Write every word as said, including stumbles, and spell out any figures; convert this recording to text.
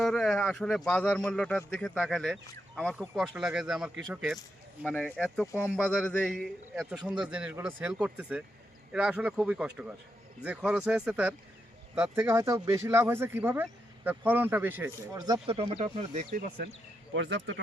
আসলে বাজার মূল্যটার দিকে তাকালে আমার খুব কষ্ট লাগে যে আমার কৃষকের মানে এত কম বাজারে যে এই এত সুন্দর জিনিসগুলো সেল করতেছে, এটা আসলে খুবই কষ্টকর। যে খরচ হয়েছে তার তার থেকে হয়তো বেশি লাভ হয়েছে। কিভাবে? তার ফলনটা বেশি হয়েছে। পর্যাপ্ত টমেটো আপনারা দেখতেই পাচ্ছেন, পর্যাপ্ত।